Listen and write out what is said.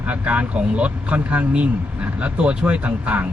อาการของรถค่อนข้างนิ่งนะและตัวช่วยต่างๆ